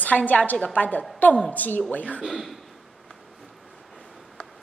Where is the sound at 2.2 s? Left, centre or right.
Centre.